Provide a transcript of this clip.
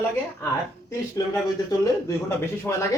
লাগে, আর 30 কিলোমিটার গতিতে চললে 2 ঘন্টা বেশি সময় লাগে।